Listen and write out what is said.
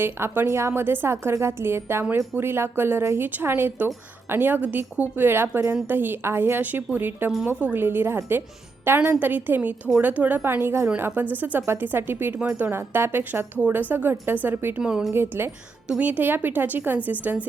आपण यामध्ये साखर घातली आहे, त्यामुळे पुरीला कलरही छान येतो आणि अगदी खूप वेळापर्यंतही आहे अशी पुरी टम्म फुगलेली राहते. त्यानंतर इथे मी थोडं थोडं पाणी घालून आपण जसं चपातीसाठी पीठ मळतो ना, त्यापेक्षा थोडंसं घट्टसर पीठ मळून घेतले. तुम्ही इथे या पिठाची कन्सिस्टन्सी